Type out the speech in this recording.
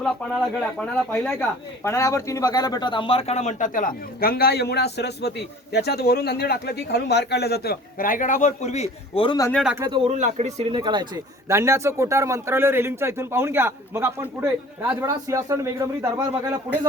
पन्हाळा गड आहे. पन्हाळा पाहिलाय का? पन्हाळ्यावर तिने बघायला भेटतात, अंबारखाना म्हणतात त्याला. गंगा, यमुना, सरस्वती, त्याच्यात वरून धान्य टाकलं की खालून बाहेर काढलं जातं. रायगडावर पूर्वी वरून धान्य टाकलं तर वरून लाकडी सिरीने काढायचे. धान्याचं कोठार मंत्रालय रेलिंगच्या इथून पाहून घ्या. मग आपण पुढे राजवाडा, सिंहासन, मेघडंबरी, दरबार बघायला पुढे जाऊ.